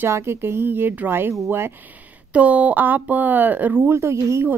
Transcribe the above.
जाके कहीं ये ड्राई हुआ है। तो आप रूल तो यही होता।